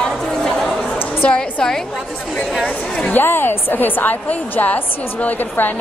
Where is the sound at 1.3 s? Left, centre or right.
Left.